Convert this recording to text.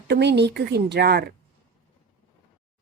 மட்டுமே நீக்குகின்றார்.